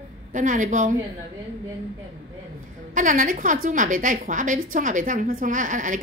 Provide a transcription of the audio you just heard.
等下咧摸。啊，人若咧看书嘛，袂当看，啊，欲创也袂当创，啊，按呢。